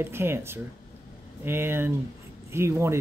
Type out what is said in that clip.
Cancer, and he wanted